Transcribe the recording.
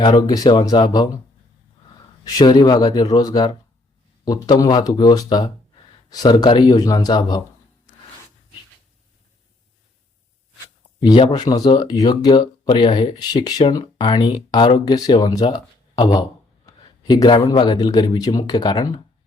आरोग्य सेवांचा अभाव, शहरी भागातील रोजगार, उत्तम वाहतूक व्यवस्था, सरकारी योजनांचा अभाव. या प्रश्नाचं योग्य पर्याय आहे शिक्षण आणि आरोग्य सेवांचा अभाव. हे ग्रामीण भागातील गरिबीचे मुख्य कारण.